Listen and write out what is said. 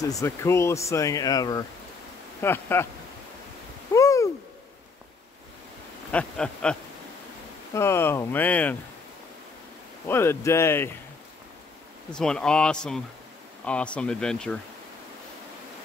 This is the coolest thing ever. Woo! Oh man, what a day. This is one awesome, awesome adventure.